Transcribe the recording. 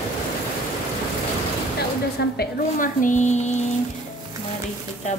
Kita udah sampai rumah nih. Mari kita